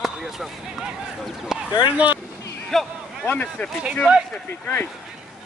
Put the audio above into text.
Third and long. Go. 1 Mississippi, 2 Mississippi, 3.